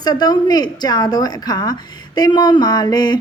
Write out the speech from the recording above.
13နှစ်ကြာသောအခါသင်္ဘောမှာလည်း